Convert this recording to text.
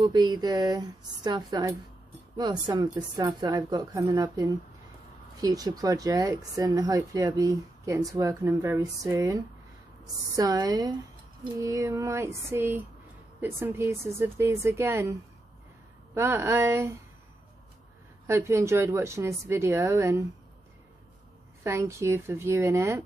Will be the stuff that I've, well, some of the stuff that I've got coming up in future projects, and hopefully I'll be getting to work on them very soon. So you might see bits and pieces of these again. But I hope you enjoyed watching this video, and thank you for viewing it.